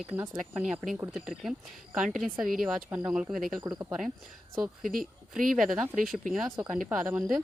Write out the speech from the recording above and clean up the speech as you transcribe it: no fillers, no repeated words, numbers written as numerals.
நான் செலக்ட் பண்ணி அப்படியும் கொடுத்துட்ருக்கேன். கண்டினியூஸாக வீடியோ வாட்ச் பண்ணுறவங்களுக்கும் விதைகள் கொடுக்க போகிறேன். ஸோ ஃப்ரீ விதை தான், ஃப்ரீ ஷிப்பிங் தான். ஸோ கண்டிப்பாக அதை வந்து.